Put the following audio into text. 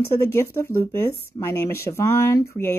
To the Gift of Lupus. My name is Shavonne, creator.